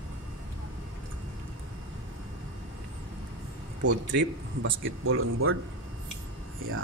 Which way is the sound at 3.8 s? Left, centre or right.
Right.